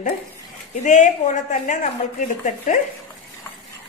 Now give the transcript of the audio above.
ഇതേപോലെ തന്നെ നമ്മൾക്ക് എടുത്തിട്ട്.